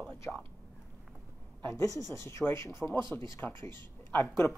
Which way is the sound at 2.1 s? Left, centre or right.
Left.